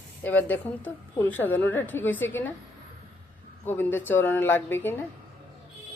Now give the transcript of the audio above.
এবার দেখুন তো ফুল সাজানোটা ঠিক হয়েছে কিনা, গোবিন্দের চরণে লাগবে কিনা।